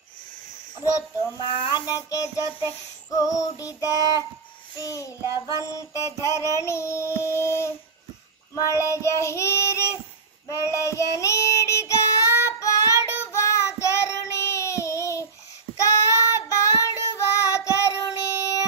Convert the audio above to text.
ಋತುಮಾನಕ್ಕೆ ಜೊತೆ ಕೂಡಿದ ಶೀಲವಂತೆ ಧರಣಿ, ಮಳೆಯ ಹೀರಿ ಬೆಳೆಯ ನೀಡಿ ಕಾಪಾಡುವ ಕರುಣೆ, ಕಾಪಾಡುವ ಕರುಣೆ.